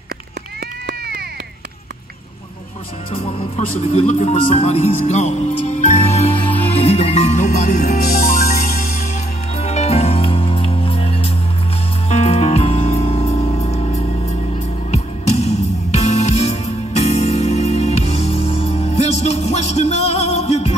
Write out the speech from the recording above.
Tell one more person, tell one more person, if you're looking for somebody, he's God. And he don't need nobody else. There's no question of your